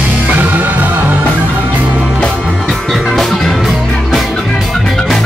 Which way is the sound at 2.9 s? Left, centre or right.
Centre.